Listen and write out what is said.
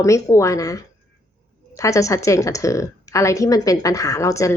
ไม่กลัวนะ ถ้าจะชัดเจนกับเธอ อะไรที่มันเป็นปัญหาเราจะ